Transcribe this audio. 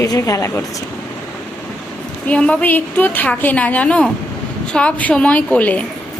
এসে খেলা করছে। প্রিয়ম বাবু একটুও থাকে না জানো, সব সময় কোলে।